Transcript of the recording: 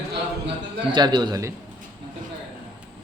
3-4 दिवस झाले.